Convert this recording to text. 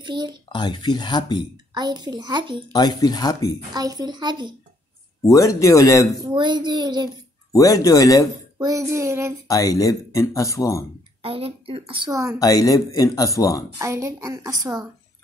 Feel. I feel happy. I feel happy. I feel happy. I feel happy. Where do you live? Where do you live? Where do you live? Where do you live? I live in Aswan. I live in Aswan. I live in Aswan. I live in Aswan.